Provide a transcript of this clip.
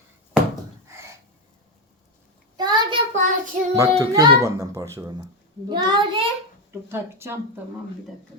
Nerede parçaları? Bak takıyor babaannem parçalarını. Dur, Nerede? dur takacağım, tamam, bir dakika.